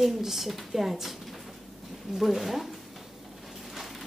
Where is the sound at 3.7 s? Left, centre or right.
Centre.